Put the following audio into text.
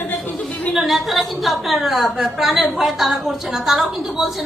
কিন্তু বিভিন্ন নেতারা কিন্তু আপনার প্রাণের ভয়ে তারা করছে না, তারাও কিন্তু বলছে।